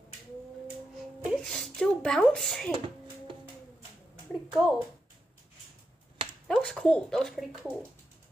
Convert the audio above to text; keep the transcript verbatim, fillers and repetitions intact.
It's still bouncing. Where'd it go? That was cool. That was pretty cool.